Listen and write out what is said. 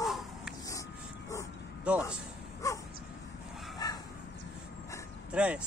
2, 3.